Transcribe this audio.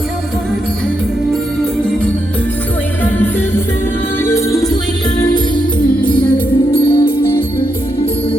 ช่วยกันสืบสานช่วยกัน